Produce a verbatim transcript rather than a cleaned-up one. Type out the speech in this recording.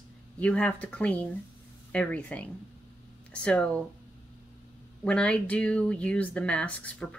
You have to clean everything. So when I do use the masks for